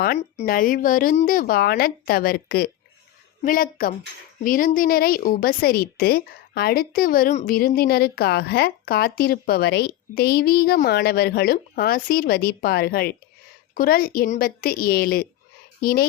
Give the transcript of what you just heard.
நல்வருந்து வானத் தவர்க்கு. விளக்கம்: விருந்தினரை உபசரித்து அடுத்து வரும் விருந்தினருக்காக காத்திருப்பவரை தெய்வீகமானவர்களும் ஆசீர்வதிப்பார்கள். குறள் 87. இணை.